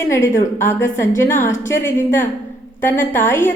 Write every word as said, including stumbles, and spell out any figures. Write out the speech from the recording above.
ನಡೆದಳು. ಆಗ ಸಂಜನಾ ಆಶ್ಚರ್ಯದಿಂದ ತನ್ನ ತಾಯಿಯ.